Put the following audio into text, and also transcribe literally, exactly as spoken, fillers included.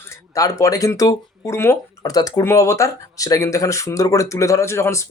তারপরে কিন্তু কূর্ম, অর্থাৎ কূর্ম অবতার, সেটা কিন্তু এখানে সুন্দর করে তুলে ধরা হয়েছে যখন।